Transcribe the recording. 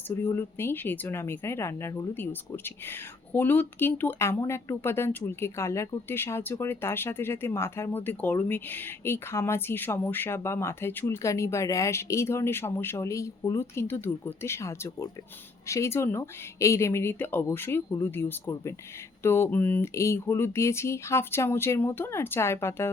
কস্তুরি হলুদ নেই, সেই জন্য আমি এখানে রান্নার হলুদ ইউজ করছি। হলুদ কিন্তু এমন একটা উপাদান চুলকে কালার করতে সাহায্য করে, তার সাথে সাথে মাথার মধ্যে গরমে এই ঘামাচি সমস্যা বা মাথায় চুলকানি বা র্যাশ এই ধরনের সমস্যা হলে এই হলুদ কিন্তু দূর করতে সাহায্য করবে। সেই জন্য এই রেমেডিতে অবশ্যই হলুদ ইউজ করবেন। তো এই হলুদ দিয়েছি হাফ চামচের মতন, আর চায় পাতা।